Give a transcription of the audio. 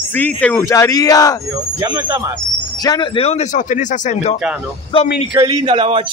¿Sí? ¿Te gustaría? Ya no está más. Ya no, ¿de dónde sos? ¿Tenés acento? Dominicano. Dominicano, qué linda la bachata.